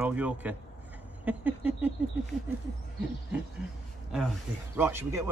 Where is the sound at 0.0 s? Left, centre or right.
Centre.